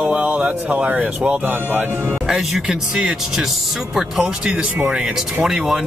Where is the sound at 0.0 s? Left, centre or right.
Right.